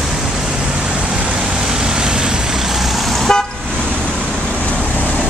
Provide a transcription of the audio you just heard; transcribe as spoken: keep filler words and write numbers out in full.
(no speech)